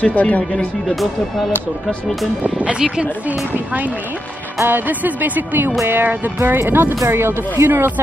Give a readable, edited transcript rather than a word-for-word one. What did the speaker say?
City, we're gonna see the Daughter Palace or Kasr. As you can see behind me, this is basically where the burial, not the burial, the funeral.